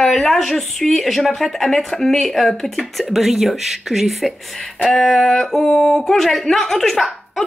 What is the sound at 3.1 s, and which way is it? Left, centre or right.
Speech, centre.